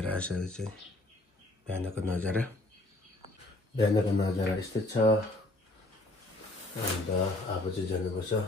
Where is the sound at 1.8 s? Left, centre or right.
Centre.